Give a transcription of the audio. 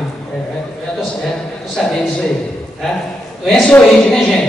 Já tô sabendo disso aí. Tá? Doença e origem, né, gente?